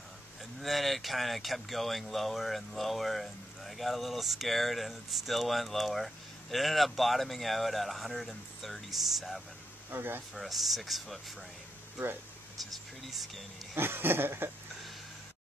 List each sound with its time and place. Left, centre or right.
0.6 s speech: centre
9.8 s speech: right
10.3 s speech: centre
12.7 s speech: centre
13.7 s speech: right